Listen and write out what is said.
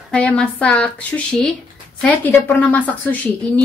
Saya masak sushi. Saya tidak pernah masak sushi. Ini